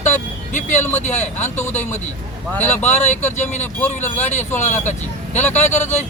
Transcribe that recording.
आता BPL मध्ये आहे, अंत्योदयमध्ये. त्याला 12 एकर जमीन आहे, फोर व्हीलर गाडी आहे 16 लाखाची. त्याला काय गरज आहे?